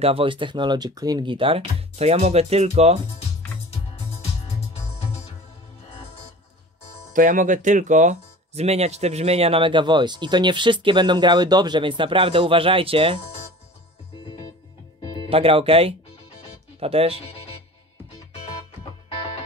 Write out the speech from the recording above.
Voice Technology Clean Guitar, to ja mogę tylko zmieniać te brzmienia na Mega Voice. I to nie wszystkie będą grały dobrze, więc naprawdę uważajcie. Ta gra ok. Ta też.